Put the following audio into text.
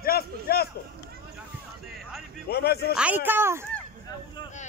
Дясно, дясно! Кой ме завърши? Айде, Кала!